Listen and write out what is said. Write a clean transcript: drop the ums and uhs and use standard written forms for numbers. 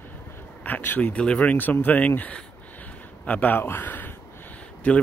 actually delivering something, about delivering.